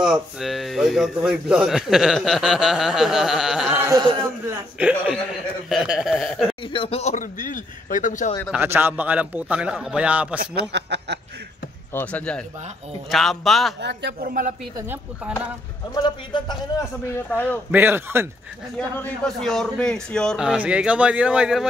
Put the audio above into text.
Up? Welcome to my vlog. Ina mo, Orville. Pakita mo siya, pakita mo siya. Nakachamba ka lang putang ina, kakabayapas mo. Oh, saan dyan? Diba? Oh. Chamba? Lahat yan, puro malapitan yan. Puta na. Ay, malapitan, tangina na, sabihin na tayo. Meron. Si ano rito, si Yorme, si Yorme. Ah, sige, ikaw boy, tira boy, tira boy.